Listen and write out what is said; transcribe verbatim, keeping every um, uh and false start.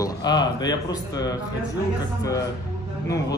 А, да я просто ходил как-то, ну вот.